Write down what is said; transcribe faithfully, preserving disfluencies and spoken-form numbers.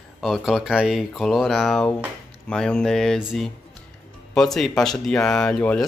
Ó, colocar aí colorau, maionese, pode ser pasta de alho, olha.